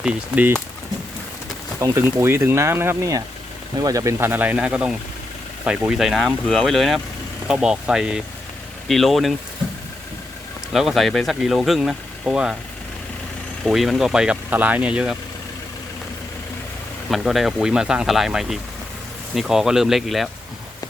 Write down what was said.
ที่ดี ต้องถึงปุ๋ยถึงน้ำนะครับ เนี่ย ไม่ว่าจะเป็นพันธุ์อะไรนะ ก็ต้อง ใส่ปุ๋ยใส่น้ำเผื่อไว้เลยนะครับเขาบอกใส่ กิโลนึง แล้วก็ใส่ไปสักกิโลครึ่งนะ เพราะว่า ปุ๋ยมันก็ไปกับทลายเนี่ยเยอะครับ มันก็ได้เอาปุ๋ยมาสร้างทลายใหม่อีก นี่คอก็เริ่มเล็กอีกแล้ว